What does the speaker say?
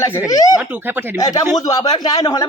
মই তোকহে পঠিয়াই দিম। এতিয়া মোৰ যোৱা বয়স নাই, নহ'লে।